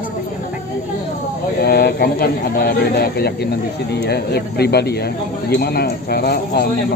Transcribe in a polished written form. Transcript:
Kamu kan ada beda keyakinan di sini ya, pribadi ya. Gimana cara?